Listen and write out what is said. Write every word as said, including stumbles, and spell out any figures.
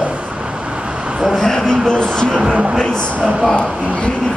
For having those children placed apart in three.